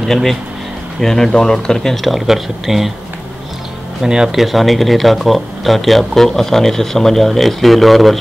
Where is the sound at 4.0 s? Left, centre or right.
Centre.